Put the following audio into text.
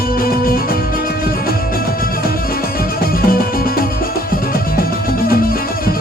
(no speech)